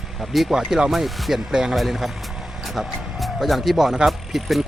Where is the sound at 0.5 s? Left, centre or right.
Centre.